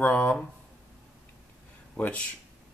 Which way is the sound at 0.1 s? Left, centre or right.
Left.